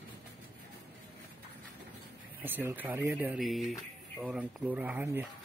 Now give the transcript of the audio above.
Hasil karya dari orang kelurahan ya.